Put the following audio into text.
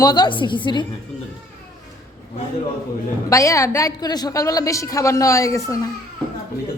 মজা হয়েছে খিচুড়ি। ভাইয়া ডায়েট করে সকালবেলা বেশি খাবার নেওয়া হয়ে গেছে না?